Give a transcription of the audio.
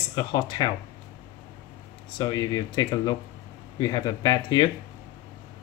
A hotel. So if you take a look, we have a bed here.